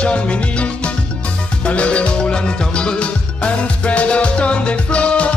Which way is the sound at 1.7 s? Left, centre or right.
Left.